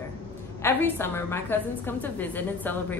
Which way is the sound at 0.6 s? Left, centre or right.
Centre.